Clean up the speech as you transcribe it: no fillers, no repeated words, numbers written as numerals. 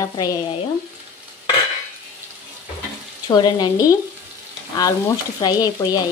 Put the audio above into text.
Fry అయ్యాయో చూడండి, almost fry అయిపోయాయి.